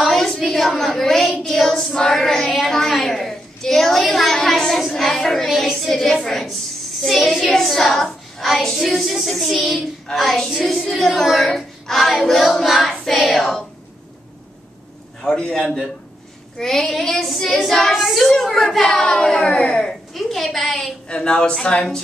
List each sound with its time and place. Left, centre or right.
0.0 s a sound: centre
1.4 s child singing: centre
2.7 s a woman's voice: centre
5.5 s child singing: centre
15.2 s speech: left
15.6 s child singing: centre
16.5 s child singing: centre
18.9 s speech: centre
20.2 s child singing: centre
21.1 s speech: centre